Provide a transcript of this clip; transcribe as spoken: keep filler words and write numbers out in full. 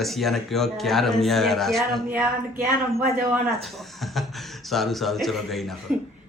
રસિયાને કયો ક્યાં રમ્યા રાસ. ક્યાં રમ્યા અને ક્યાં રમવા જવાના છો? સારું સારું, ચલો ગઈ નાખો.